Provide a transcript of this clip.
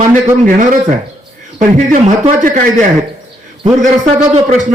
मान्य करून घेणारच आहे. पण हे जे महत्वाचे कायदे आहेत, पूरग्रस्ताचा जो प्रश्न.